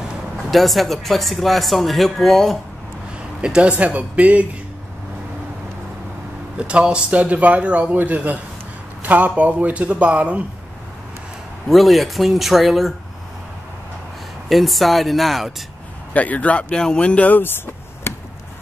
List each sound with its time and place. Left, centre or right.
0.5 s speech: centre
3.3 s a man's voice: centre
6.5 s a man's voice: centre
11.6 s speech: centre
14.5 s speech: centre
16.1 s speech: left
18.1 s chop: left